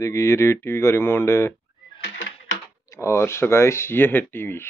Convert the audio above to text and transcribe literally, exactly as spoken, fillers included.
देखिए ये टीवी का रिमोट है। और सो गाइस ये है टीवी।